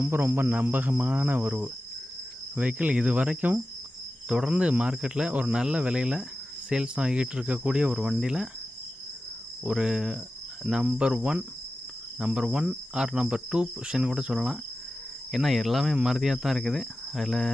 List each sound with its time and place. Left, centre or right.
0.0 s cricket: right; by 8.4 s centre
9.6 s cricket: centre
15.3 s speech: centre